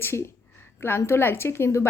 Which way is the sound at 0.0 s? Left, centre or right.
Left.